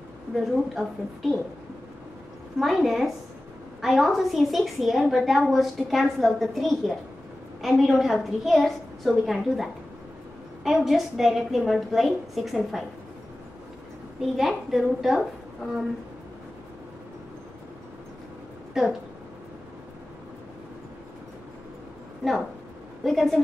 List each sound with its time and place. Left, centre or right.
0.3 s a woman's voice: centre
2.6 s a woman's voice: centre
14.3 s a woman's voice: centre
18.7 s speech: centre
23.0 s a woman's voice: centre